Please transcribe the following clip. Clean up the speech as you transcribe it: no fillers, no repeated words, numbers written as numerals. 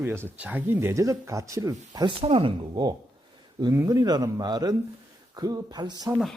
위해서 자기 내재적 가치를 발산하는 거고, 은근이라는 말은 그 발산.